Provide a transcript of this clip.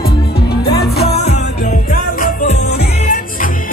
That's why I don't got love for.